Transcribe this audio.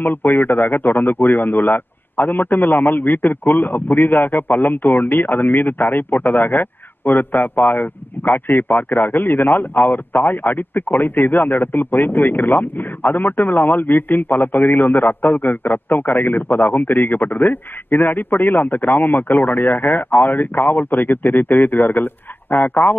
போய்விட்டதாக தொடர்ந்து கூறி வந்துள்ளார். அது மட்டுமில்லாமல் வீட்டிற்குள் புதிதாக பள்ளம் தோண்டி அதன் மீது தரை போட்டதாக ஒரு காட்சியை பார்க்கிறார்கள். இதனால் அவர் தாய் அடித்து கொலை செய்து அந்த இடத்தில் புதைத்து வைக்கலாம். அது மட்டும் இல்லாமல் வீட்டின் பல பகுதியில் வந்து ரத்தம் கரைகள் இருப்பதாகவும் தெரிவிக்கப்பட்டது. இதன் அடிப்படையில் அந்த கிராம மக்கள் உடனடியாக காவல்துறைக்கு தெரிவிக்கிறார்கள். காவல்.